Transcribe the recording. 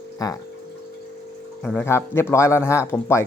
เห็นไหมครับ เรียบร้อยแล้วนะฮะ ผมปล่อย